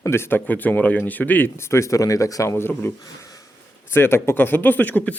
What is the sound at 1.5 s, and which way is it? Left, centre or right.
Speech, left.